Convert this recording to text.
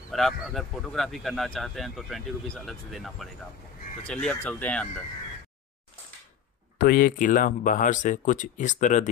और आप अगर फोटोग्राफी करना चाहते हैं तो 20 रुपीज़ अलग से देना पड़ेगा आपको। तो चलिए अब चलते हैं अंदर। तो ये किला बाहर से कुछ इस तरह।